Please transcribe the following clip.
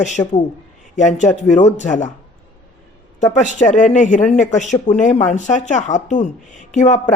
कश्यपू यांच्यात विरोध झाला. तपश्चर्येने हिरण्यकश्यपूने माणसाच्या हातून किंवा.